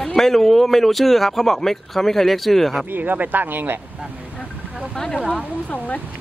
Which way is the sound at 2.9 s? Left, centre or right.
Right.